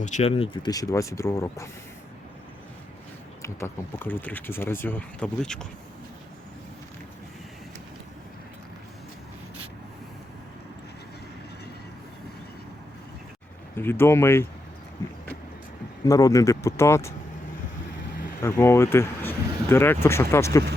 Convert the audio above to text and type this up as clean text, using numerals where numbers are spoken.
Червня 2022 року. Отак вам покажу трішки зараз його табличку. Відомий народний депутат, так мовити, директор шахтарської.